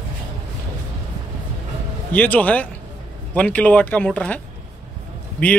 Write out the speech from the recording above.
ये जो है 1 किलोवाट का मोटर है, BLDC।